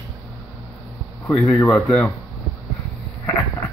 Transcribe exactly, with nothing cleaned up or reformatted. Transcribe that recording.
What do you think about them?